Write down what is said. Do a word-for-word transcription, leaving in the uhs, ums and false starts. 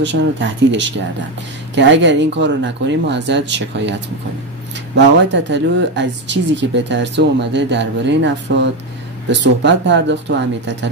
و تهدیدش کردن که اگر این کار رو نکنی ما ازت شکایت می‌کنیم. و آقای تتلو از چیزی که بترسه اومده درباره این افراد به صحبت پرداخت و امیر تتلو.